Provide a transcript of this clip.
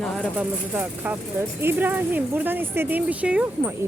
Arabamızı da kalktık. İbrahim, buradan istediğin bir şey yok mu?